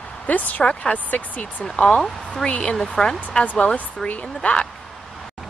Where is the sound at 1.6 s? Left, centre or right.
Centre.